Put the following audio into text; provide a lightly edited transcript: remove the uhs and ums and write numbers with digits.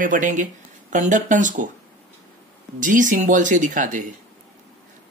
में पढ़ेंगे। कंडक्टेंस को जी सिंबल से दिखाते हैं।